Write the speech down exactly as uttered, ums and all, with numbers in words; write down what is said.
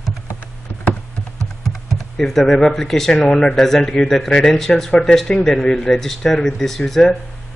If the web application owner doesn't give the credentials for testing, then we will register with this user.